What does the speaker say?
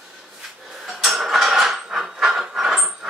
(no speech)